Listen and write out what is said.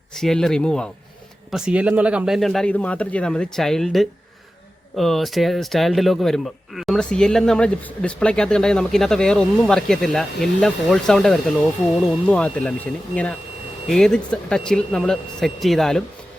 CL remove ആവും. അപ്പോൾ CL എന്നുള്ള കംപ്ലൈൻറ്റ് ഉണ്ടായാൽ ഇത് മാത്രം ചെയ്താൽ മതി. ചൈൽഡ് ലോക്ക് വരുമ്പോൾ നമ്മുടെ CL എന്ന് നമ്മുടെ ഡിസ്പ്ലേക്കകത്ത് കണ്ടാൽ നമുക്കിതിനകത്ത് വേറെ ഒന്നും വർക്ക് ചെയ്യത്തില്ല. എല്ലാം ഫോൾട്ട് സൗണ്ടേ വരത്തുള്ളൂ. ഓഫ് ഓണും ഒന്നും ആകത്തില്ല. മെഷീൻ ഇങ്ങനെ ഏത് ടച്ചിൽ നമ്മൾ സെറ്റ് ചെയ്താലും.